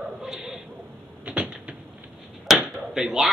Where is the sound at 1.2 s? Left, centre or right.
Right.